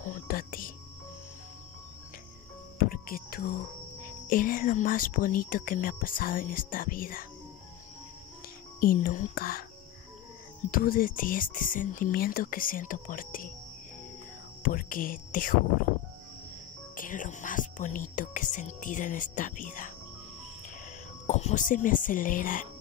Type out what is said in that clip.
Junto a ti, porque tú eres lo más bonito que me ha pasado en esta vida. Y nunca dudes de este sentimiento que siento por ti, porque te juro que es lo más bonito que he sentido en esta vida. Cómo se me acelera.